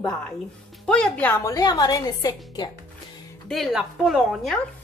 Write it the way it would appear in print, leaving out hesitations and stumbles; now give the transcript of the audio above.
Dubai. Poi abbiamo le amarene secche della Polonia.